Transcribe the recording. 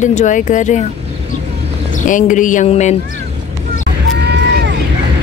Enjoy कर रहे हैं। Angry young man.